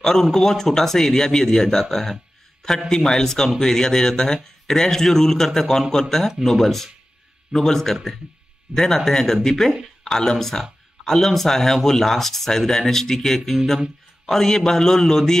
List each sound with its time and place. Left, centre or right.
0.0 s a man's voice: centre